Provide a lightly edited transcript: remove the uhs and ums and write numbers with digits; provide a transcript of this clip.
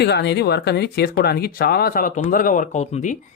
అనేది వర్క్ అనేది చేసుకోవడానికి చాలా చాలా తొందరగా వర్క్ అవుతుంది.